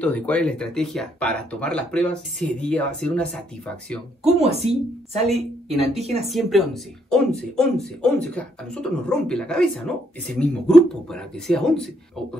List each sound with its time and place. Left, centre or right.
0.0 s speech: centre
4.2 s a woman's voice: right
6.3 s speech: centre